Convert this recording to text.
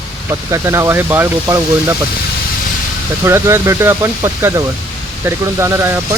पथकाचं नाव आहे बाळ गोपाळ गोविंदा पथक. तर थोड्याच वेळात भेटूया आपण पथकाजवळ. तर इकडून जाणार आहे आपण.